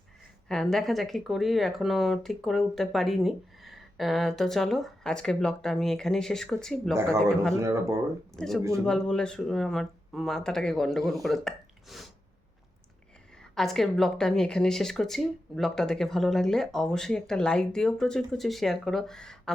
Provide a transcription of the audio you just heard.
হ্যাঁ, দেখা যাক কী করি, এখনও ঠিক করে উঠতে পারিনি। তো চলো আজকে ব্লগটা আমি এখানেই শেষ করছি। ব্লগটা দেখে ভালো ভুলভাল বলে আমার মাথাটাকে গন্ডগোল করে দেয়। আজকের ব্লগটা আমি এখানেই শেষ করছি। ব্লগটা দেখে ভালো লাগলে অবশ্যই একটা লাইক দিও, প্রচুর প্রচুর শেয়ার করো।